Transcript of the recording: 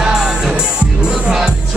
You would probably.